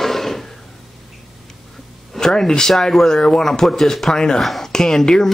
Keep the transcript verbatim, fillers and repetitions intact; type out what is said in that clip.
Trying to decide whether I want to put this pint of canned deer meat.